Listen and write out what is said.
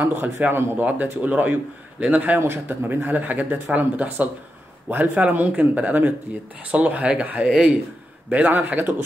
عنده خلفية عن الموضوعات ديت يقول لي رايه، لأن الحقيقة مشتت ما بين هل الحاجات ديت فعلا بتحصل، وهل فعلا ممكن بني آدم يتحصل له حاجة حقيقية بعيد عن الحاجات.